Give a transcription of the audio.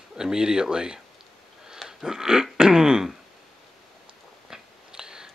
immediately.